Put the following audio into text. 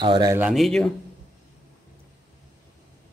Ahora el anillo.